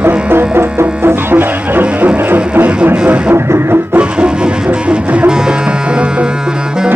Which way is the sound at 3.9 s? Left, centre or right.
Centre.